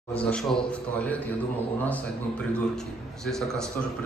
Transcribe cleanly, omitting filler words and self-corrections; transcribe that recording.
Зашел в туалет, я думал, у нас одни придурки. Здесь, оказывается, тоже.